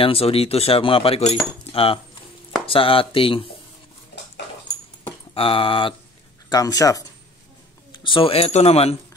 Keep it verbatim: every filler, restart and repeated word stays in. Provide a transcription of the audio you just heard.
Yan, so dito siya mga parikoy, uh, sa ating uh, camshaft. So eto naman.